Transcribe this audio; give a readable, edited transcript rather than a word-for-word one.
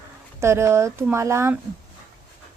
तर तुम्हाला.